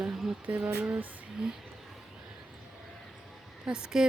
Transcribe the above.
রহমতে ভালো আছি। আজকে।